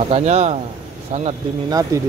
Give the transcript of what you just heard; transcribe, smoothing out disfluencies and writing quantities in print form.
Makanya sangat diminati di